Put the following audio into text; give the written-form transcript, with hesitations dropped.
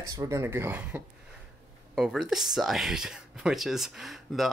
Next, we're gonna go over this side, which is the